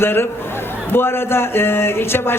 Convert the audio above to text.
Bu arada ilçe baş